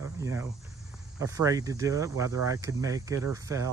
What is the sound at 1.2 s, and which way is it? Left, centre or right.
Speech, centre.